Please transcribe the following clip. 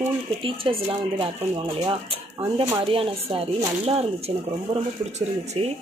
ஸ்கூலுக்கு டீச்சர்ஸ்லாம் வந்து வேர் பண்ணுவாங்க இல்லையா, அந்த மாதிரியான சாரீ நல்லா இருந்துச்சு. எனக்கு ரொம்ப ரொம்ப பிடிச்சிருந்துச்சி.